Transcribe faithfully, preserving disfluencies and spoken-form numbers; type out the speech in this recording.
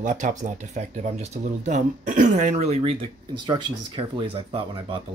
The laptop's not defective, I'm just a little dumb. I didn't really read the instructions as carefully as I thought when I bought the